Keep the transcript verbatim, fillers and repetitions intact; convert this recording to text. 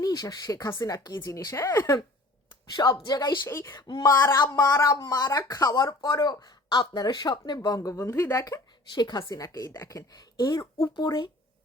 আর শেখ হাসিনা কি জিনিস, হ্যাঁ, সব জায়গায় সেই মারা মারা মারা খাওয়ার পরও আপনারা স্বপ্নে বঙ্গবন্ধুই দেখেন, শেখ হাসিনাকেই দেখেন। এর উপরে।